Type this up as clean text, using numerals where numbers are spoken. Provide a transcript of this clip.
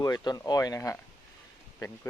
ด้วยต้นอ้อยนะฮะ เป็น